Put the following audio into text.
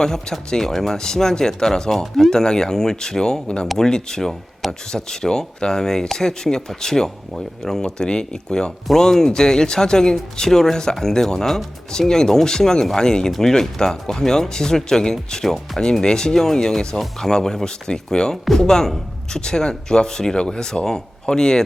협착증이 얼마나 심한지에 따라서 간단하게 약물 치료, 그다음 물리 치료, 그다음 주사 치료, 그다음에 체외충격파 치료 뭐 이런 것들이 있고요. 그런 이제 1차적인 치료를 해서 안 되거나 신경이 너무 심하게 많이 이게 눌려 있다고 하면 시술적인 치료, 아니면 내시경을 이용해서 감압을 해볼 수도 있고요. 후방 추체간 유합술이라고 해서 허리에